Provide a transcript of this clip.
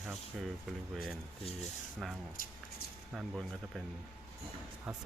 ครับคือบริเวณที่นั่ง ด้านบนก็จะเป็น พระ